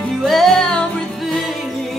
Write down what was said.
You everything.